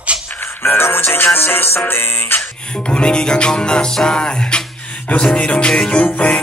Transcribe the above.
뭐가 문제야, say something. 분위기가 겁나 싸해. 요샌 이런 게 유행.